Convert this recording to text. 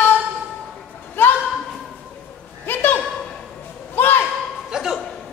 Gerak. Hitung. Mulai. 1.